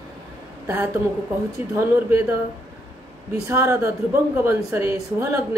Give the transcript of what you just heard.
ତାହା ତୁମକୁ କହୁଛି। ଧନୁର୍ବେଦ ବିଶାରଦ ଧ୍ରୁବଙ୍କ ବଂଶରେ ଶୁଭଲଗ୍ନେ।